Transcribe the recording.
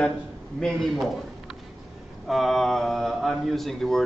And many more. I'm using the word.